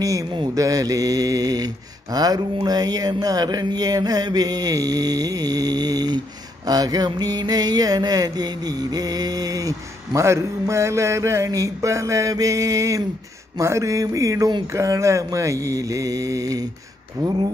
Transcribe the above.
முதலே அருணையன் அரண் எனவே அகம் நினையனதெதிரே மறுமலரணி பலவே மறுவிடும் களமையிலே குரு.